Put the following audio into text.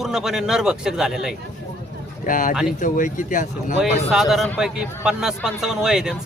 पूर्णपणे नरभक्षक झालेला आहे. त्या आजींचं वय किती असेल ना? वय साधारणपैकी 50-55 वय आहे त्यांचं.